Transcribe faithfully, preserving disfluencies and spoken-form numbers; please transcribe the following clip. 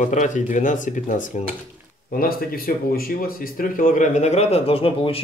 Потратить двенадцать-пятнадцать минут. У нас таки все получилось. Из трёх килограмм винограда должно получиться.